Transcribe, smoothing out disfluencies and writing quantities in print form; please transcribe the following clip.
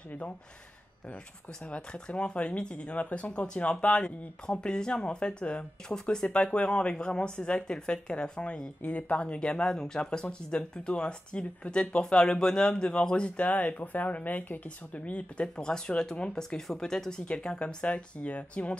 Les dents. Je trouve que ça va très très loin. Enfin, limite, il a l'impression que quand il en parle, il prend plaisir, mais en fait, je trouve que c'est pas cohérent avec vraiment ses actes et le fait qu'à la fin, il épargne Gamma. Donc j'ai l'impression qu'il se donne plutôt un style, peut-être pour faire le bonhomme devant Rosita et pour faire le mec qui est sûr de lui, peut-être pour rassurer tout le monde, parce qu'il faut peut-être aussi quelqu'un comme ça qui montre.